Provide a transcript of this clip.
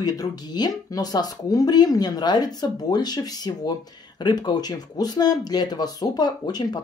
И другие, но со скумбрией мне нравится больше всего. Рыбка очень вкусная, для этого супа очень подходит.